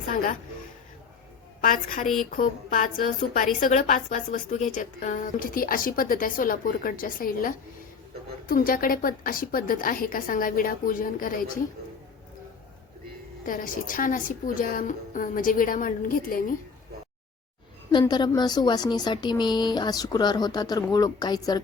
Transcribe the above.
सांगा. पाच खारी खोप, पाच सुपारी, सगळं पाच पाच वस्तू घ्यायच्यात. आमची ती अशी पद्धत आहे सोलापूरकडच्या साईडला. तुमच्याकडे अशी पद्धत आहे का सांगा विडा पूजन करायची? तर अशी छान अशी पूजा म्हणजे विडा मांडून घेतले मी. नंतर मग सुवासनीसाठी मी आज शुक्रवार होता तर गोड काहीच.